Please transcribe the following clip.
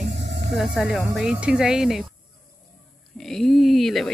फुजासालियाव। ओमफ्राय इथिंजाय नै ओइलाय।